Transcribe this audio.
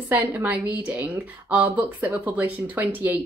Of my reading are books that were published in 2018.